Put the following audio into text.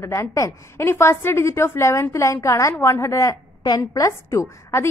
110. ഇനി first digit of 11th line കാണാൻ 110 plus 2, അത്.